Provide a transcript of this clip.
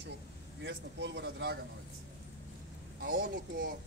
Mjesnog odbora Draganovec. A odluku o